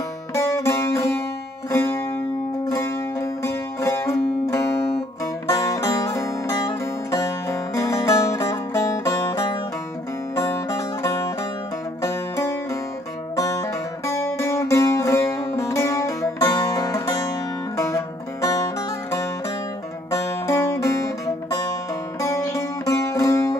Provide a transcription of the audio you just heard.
(no speech)